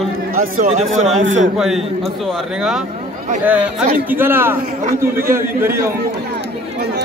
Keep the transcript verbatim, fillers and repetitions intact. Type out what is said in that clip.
Aso aso aso. Koy aso arrenga. Eh amin kigala abutu mige wi gariyon.